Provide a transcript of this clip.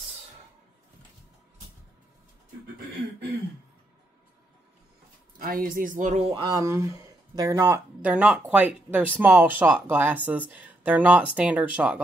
I use these little, they're not quite, they're small shot glasses. They're not standard shot